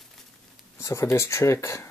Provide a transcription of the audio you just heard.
So for this trick,